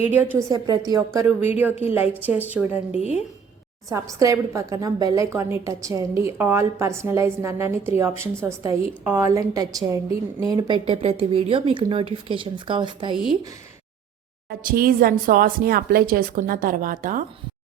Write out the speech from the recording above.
Video చూసే ప్రతి ఒక్కరూ వీడియోకి లైక్ చేసి చూడండి. సబ్స్క్రైబ్డ్ పక్కన బెల్ ఐకాన్ని టచ్ చేయండి. ఆల్, పర్సనలైజ్, నన్ అని 3 ఆప్షన్స్ వస్తాయి. ఆల్ అని టచ్ చేయండి. నేను పెట్టే ప్రతి వీడియో మీకు నోటిఫికేషన్స్గా వస్తాయి. చీజ్ అండ్ సాస్ని అప్లై చేసుకున్న తర్వాత.